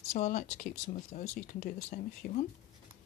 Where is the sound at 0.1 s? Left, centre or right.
Left.